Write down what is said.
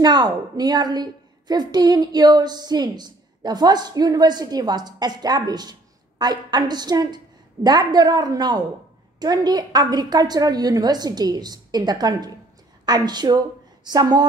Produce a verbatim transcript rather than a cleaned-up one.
Now nearly fifteen years since the first university was established. I understand that there are now twenty agricultural universities in the country. I'm sure some more.